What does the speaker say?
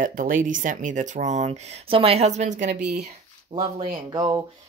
The lady sent me that's wrong. So my husband's going to be lovely and go.